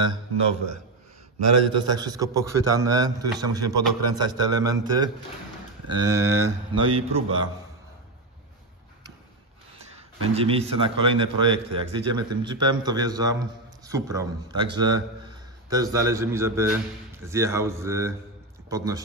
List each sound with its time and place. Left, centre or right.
1.7 s a man's voice: centre
10.2 s a man's voice: centre